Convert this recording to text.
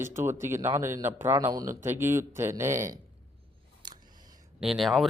ಇಷ್ಟು ಹೊತ್ತಿಗೆ ನಾನು ನಿನ್ನ ಪ್ರಾಣವನ್ನು ತೆಗೆಯುತ್ತೇನೆ. ನೀನು ಯಾವ